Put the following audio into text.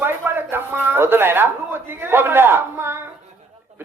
భయపడద్దమ్మా. వద్దు నాయనా. నువ్వు గోవిందా. దిగలేదమ్మా.